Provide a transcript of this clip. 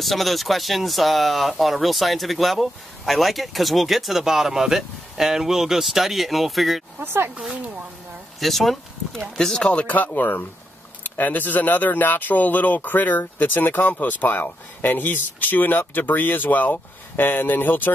Some of those questions on a real scientific level. I like it because we'll get to the bottom of it and we'll go study it and we'll figure it. What's that green one there? This one? Yeah. This is called a cutworm. And this is another natural little critter that's in the compost pile. And he's chewing up debris as well. And then he'll turn